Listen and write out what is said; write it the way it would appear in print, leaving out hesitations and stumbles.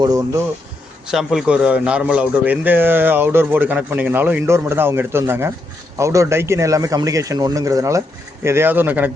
Board வந்து சாம்பிளுக்கு ஒரு நார்மல் அவுட்டோர், எந்த outdoor board connect பண்ணிங்கனாலும் indoor மட்டும் தான் அவங்க எடுத்து வந்தாங்க. அவுட்டோர் டைக்கின் எல்லாமே கம்யூனிகேஷன் ஒன்றுங்கிறதுனால எதையாவது ஒன்று கனெக்ட்.